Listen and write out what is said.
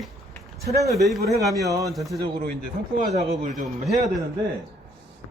차량을 매입을 해가면 전체적으로 이제 상품화 작업을 좀 해야 되는데.